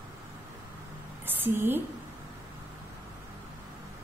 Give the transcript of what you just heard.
Sì.